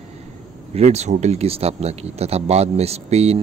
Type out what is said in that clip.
Ritz hotel की स्थापना की तथा बाद में स्पेन,